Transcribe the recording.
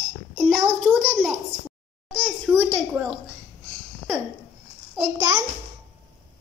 And now to the next one. Is to grow. And then.